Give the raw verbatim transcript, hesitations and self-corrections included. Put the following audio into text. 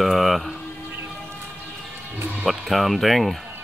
Uh, Wat Kham Daeng.